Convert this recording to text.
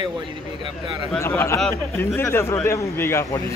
ولې بیګا پلاره؟ 15 روټۍ مونږ بیګا خوړلې.